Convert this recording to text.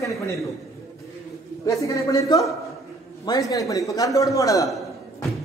Connect பண்ணிருக்கோம், plus connect பண்ணிருக்கோம், minus connect பண்ணிருக்கோம். கரண்ட் ஓடுமா ஓடாதா?